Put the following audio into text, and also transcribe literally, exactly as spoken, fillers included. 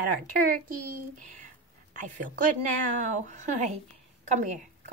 Our turkey. I feel good now. Hi. Come here.